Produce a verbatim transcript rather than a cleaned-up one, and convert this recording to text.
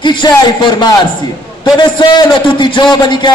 Chi c'è a informarsi? Dove sono tutti i giovani che